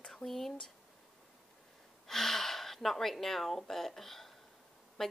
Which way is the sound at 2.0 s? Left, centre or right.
Centre.